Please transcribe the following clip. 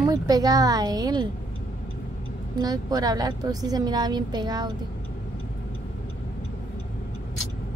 Muy pegada a él. No es por hablar, pero sí se miraba bien pegado, dijo.